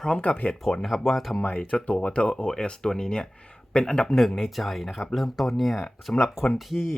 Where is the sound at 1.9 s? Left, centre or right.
Left.